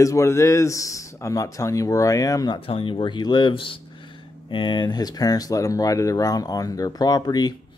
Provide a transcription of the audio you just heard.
Is what it is. I'm not telling you where I am, I'm not telling you where he lives. And his parents let him ride it around on their property.